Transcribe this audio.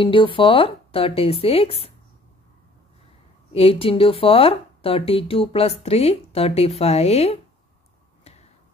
Into 4 36. 8 into 4 32 plus 3 35.